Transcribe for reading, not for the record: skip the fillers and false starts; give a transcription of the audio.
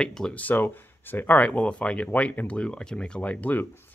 Blue. So you say, all right, well, if I get white and blue, I can make a light blue.